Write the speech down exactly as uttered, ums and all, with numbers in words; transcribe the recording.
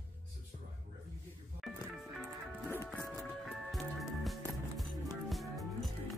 Subscribe wherever you get your podcasts.